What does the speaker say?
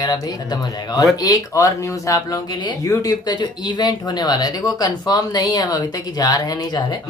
भी खत्म हो जाएगा। और एक और न्यूज है आप लोगों के लिए, यूट्यूब का जो इवेंट होने वाला है, देखो कंफर्म नहीं है हम अभी तक कि जा रहे हैं नहीं जा रहे।